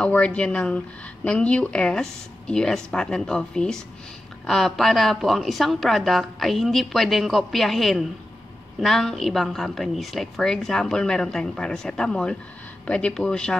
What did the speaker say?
Award yan ng US Patent Office, para po ang isang product ay hindi pwedeng kopyahin ng ibang companies. Like for example, meron tayong paracetamol, pwede po siya.